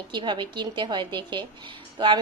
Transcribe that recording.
কিভাবে কিনতে হয় দেখে। তো আমি।